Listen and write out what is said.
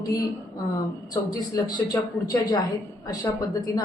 कोटी 34 लक्षच्या पुढच्या ज्या आहेत अशा पद्धतीनं.